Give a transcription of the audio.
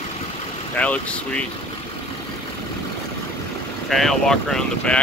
That looks sweet. Okay, I'll walk around the back.